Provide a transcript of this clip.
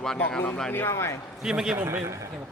วัน บอกลุง งานออฟไลน์นี้ พรุ่งนี้มาใหม่ พี่เมื่อกี้ผมไม่เห็น